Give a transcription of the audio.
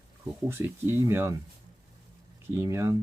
그 호스에 끼면.